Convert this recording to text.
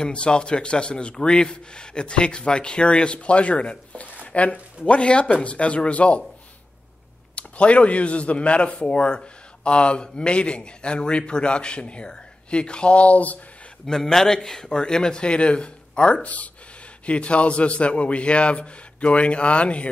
Himself to excess in his grief. It takes vicarious pleasure in it. And what happens as a result? Plato uses the metaphor of mating and reproduction here. He calls mimetic or imitative arts. He tells us that what we have going on here